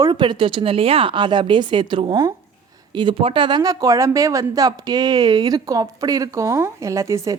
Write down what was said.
கொழுப்பு எடுத்து வச்சுருந்தோம் இல்லையா, அதை அப்படியே சேர்த்துருவோம். இது போட்டால் தாங்க குழம்பே வந்து அப்படியே இருக்கும், அப்படி இருக்கும். எல்லாத்தையும்.